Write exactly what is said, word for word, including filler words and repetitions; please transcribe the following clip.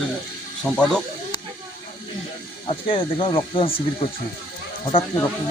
সম্পাদক। আজকে দেখলাম রক্তদান শিবির করছেন, হঠাৎ করে রক্তদান।